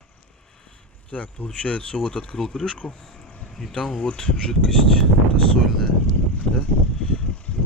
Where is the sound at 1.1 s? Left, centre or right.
Left.